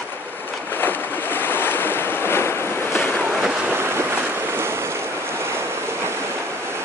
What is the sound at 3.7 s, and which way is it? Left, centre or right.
Waves, right.